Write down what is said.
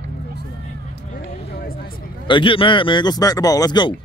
Hey, get mad, man. Go smack the ball. Let's go.